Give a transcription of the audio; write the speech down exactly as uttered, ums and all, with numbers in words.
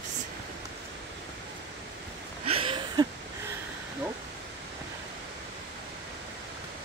Nope.